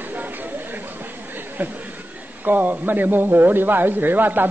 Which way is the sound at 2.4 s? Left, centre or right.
Right.